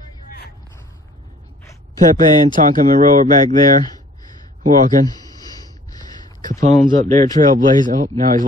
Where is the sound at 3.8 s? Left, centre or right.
Centre.